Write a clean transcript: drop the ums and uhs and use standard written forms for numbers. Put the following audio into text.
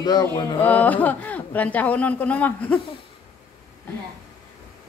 That one, huh? Oh, plantsahonon ko naman. Yeah.